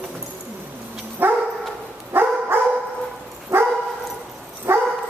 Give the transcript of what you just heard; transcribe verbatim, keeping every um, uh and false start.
(no speech)